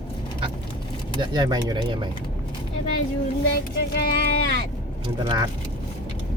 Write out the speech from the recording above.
อ่ะ ยายใหม่อยู่ไหนยายใหม่ ไปอยู่ในตลาด ในตลาด